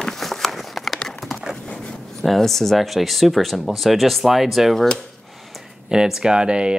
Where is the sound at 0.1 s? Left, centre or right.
Centre.